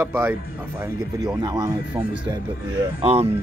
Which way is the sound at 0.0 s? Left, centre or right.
Centre.